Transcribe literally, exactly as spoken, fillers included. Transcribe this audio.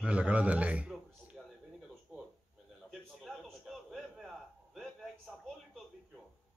Έλα, καλά τα λέει. Πρόκριση. Και ανεβαίνει και το σκορ. Και ψηλά το σκορ, βέβαια, βέβαια, έχεις απόλυτο δίκιο.